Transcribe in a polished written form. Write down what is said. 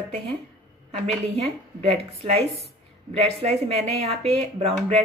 करते हैं। हमने ली है bread slice. Bread slice मैंने यहाँ पे ब्राउन ब्रेड।